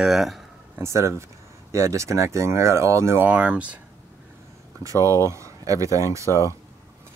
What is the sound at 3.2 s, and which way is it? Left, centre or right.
Speech, centre.